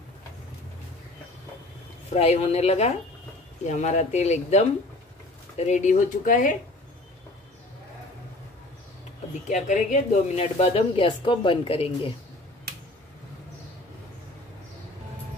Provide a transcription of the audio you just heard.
Fry होने लगा। ये हमारा तेल एकदम रेडी हो चुका है। अभी क्या करेंगे, 2 मिनट बाद हम गैस को बंद करेंगे।